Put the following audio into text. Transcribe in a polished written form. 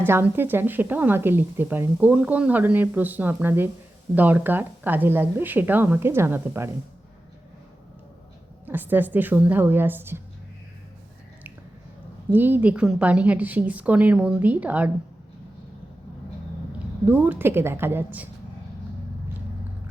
জানতে চান সেটাও আমাকে লিখতে পারেন। কোন কোন ধরনের প্রশ্ন আপনাদের দরকার, কাজে লাগবে, সেটাও আমাকে জানাতে পারেন। আস্তে আস্তে সন্ধ্যা হয়ে আসছে। এই দেখুন পানিহাটি সেই ইস্কনের মন্দির, আর দূর থেকে দেখা যাচ্ছে।